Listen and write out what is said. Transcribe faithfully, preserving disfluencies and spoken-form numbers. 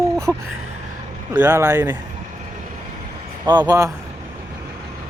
เหลืออะไรนี่ พอพอ